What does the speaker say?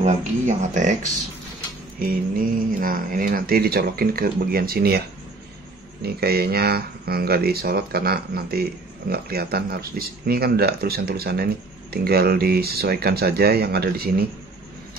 Lagi yang ATX ini, nah ini nanti dicolokin ke bagian sini ya. Ini kayaknya nggak disorot karena nanti nggak kelihatan, harus di sini kan ada tulisan-tulisannya nih, tinggal disesuaikan saja yang ada di sini.